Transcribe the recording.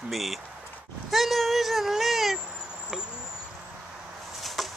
Me. And no reason to live.